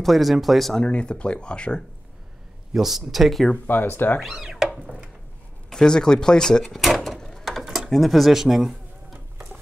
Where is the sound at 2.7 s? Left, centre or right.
Centre.